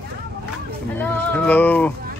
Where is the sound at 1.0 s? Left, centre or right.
Centre.